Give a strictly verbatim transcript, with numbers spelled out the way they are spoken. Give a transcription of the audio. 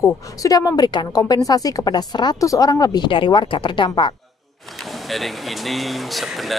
Sudah memberikan kompensasi kepada seratus orang lebih dari warga terdampak. Hearing ini sebenarnya.